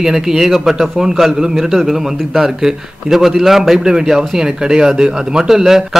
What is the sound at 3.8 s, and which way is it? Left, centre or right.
A man's voice, centre.